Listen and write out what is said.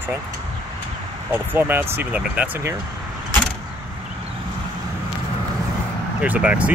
Trunk. All the floor mats, even the nets in here. Here's the back seat.